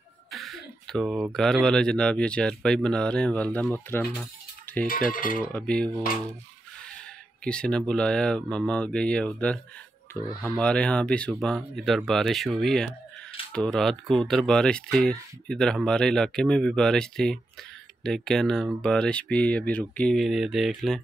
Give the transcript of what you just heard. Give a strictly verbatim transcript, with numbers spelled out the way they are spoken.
तो घर वाले जनाब ये चारपाई बना रहे हैं वालदा मोहतरमा, ठीक है। तो अभी वो किसी ने बुलाया, मम्मा गई है उधर। तो हमारे यहाँ भी सुबह इधर बारिश हुई है, तो रात को उधर बारिश थी, इधर हमारे इलाके में भी बारिश थी, लेकिन बारिश भी अभी रुकी हुई है, देख लें।